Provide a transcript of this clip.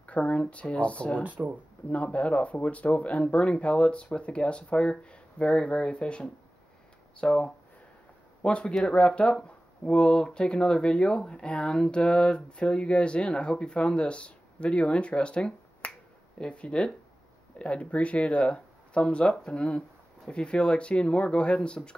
Current is off a wood stove. Not bad off a wood stove, and burning pellets with the gasifier, very, very efficient. So once we get it wrapped up, we'll take another video and fill you guys in. I hope you found this video interesting. If you did, I'd appreciate a thumbs up, and if you feel like seeing more, go ahead and subscribe.